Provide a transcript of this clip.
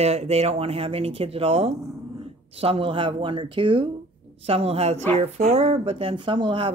They don't want to have any kids at all. Some will have one or two. Some will have three or four, but then some will have